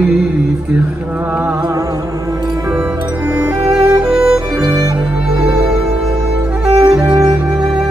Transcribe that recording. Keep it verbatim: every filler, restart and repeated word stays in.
געכאפט.